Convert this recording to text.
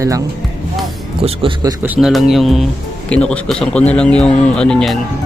Na lang. Kuskus, kuskus na lang yung kinukuskusan ko na lang yung ano niyan.